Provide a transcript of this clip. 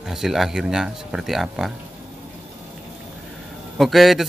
hasil akhirnya seperti apa. Oke, itu.